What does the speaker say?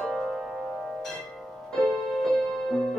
(no speech)